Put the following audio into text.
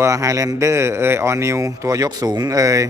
Highlander เอย All New ตัวยกสูงเอย